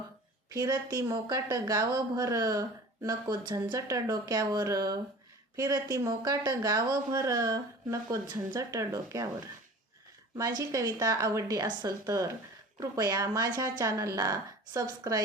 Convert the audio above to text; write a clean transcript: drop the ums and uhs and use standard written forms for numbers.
फिरती मोकाट गावभर, नको झंझट डोक्यावर. फिरती मोकाट गावभर, नको झंझट डोक्यावर. माझी कविता आवडली असेल तर कृपया माझ्या चॅनलला सबस्क्राईब.